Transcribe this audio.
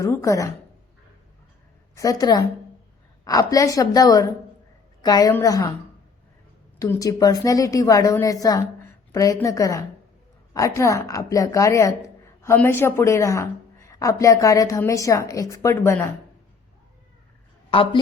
जरूर करा. 17. आपल्या शब्दावर कायम रहा. तुमची पर्सनॅलिटी वाढवण्याचा प्रयत्न करा. 18. आपल्या कार्यात हमेशा पुढे राहा. आपल्या कार्यात हमेशा एक्सपर्ट बना. आपली.